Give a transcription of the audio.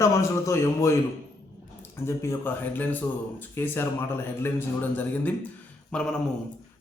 మనుషులతో ఎంఓయూలు అని చెప్పి ఒక హెడ్లైన్స్, కేసీఆర్ మాటల హెడ్లైన్స్ ఇవ్వడం జరిగింది. మరి మనము